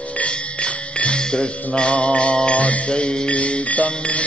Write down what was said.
Krishna Chaitanya.